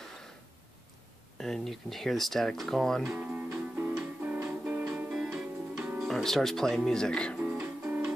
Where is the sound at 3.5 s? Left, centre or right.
Right.